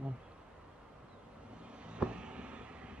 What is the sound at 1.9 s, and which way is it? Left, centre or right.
Vehicle, right.